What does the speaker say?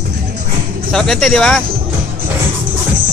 Sarap yan, te, di ba?